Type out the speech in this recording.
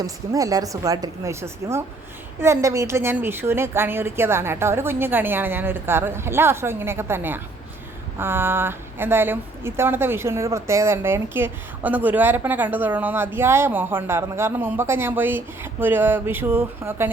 ആശംസിക്കുന്നു. എല്ലാവരും സുഖമായിട്ടിരിക്കുന്നു വിശ്വസിക്കുന്നു. ഇതെന്റെ വീട്ടിൽ ഞാൻ വിഷുവിന് കണിയൊരുക്കിയതാണ് കേട്ടോ. ഒരു കുഞ്ഞു കണിയാണ് ഞാൻ ഒരുക്കാറ്. എല്ലാ വർഷവും ഇങ്ങനെയൊക്കെ തന്നെയാണ്. എന്തായാലും ഇത്തവണത്തെ വിഷുവിനൊരു പ്രത്യേകത ഉണ്ട്. എനിക്ക് ഒന്ന് ഗുരുവായൂരപ്പനെ കണ്ടു തൊഴണമെന്ന് അതിയായ മോഹം ഉണ്ടായിരുന്നു. കാരണം മുമ്പൊക്കെ ഞാൻ പോയി വിഷു കണി.